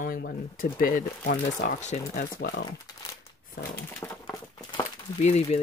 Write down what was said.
Only one to bid on this auction as well. So really, really